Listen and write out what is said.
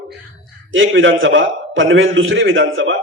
एक विधानसभा, पनवेल दुसरी विधानसभा.